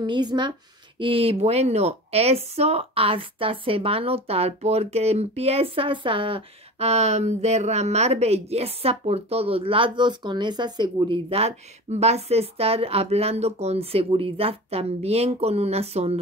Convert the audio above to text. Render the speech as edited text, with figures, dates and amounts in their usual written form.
Misma. Y bueno, eso hasta se va a notar porque empiezas a derramar belleza por todos lados con esa seguridad. Vas a estar hablando con seguridad también, con una sonrisa.